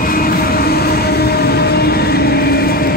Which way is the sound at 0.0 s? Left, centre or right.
Left.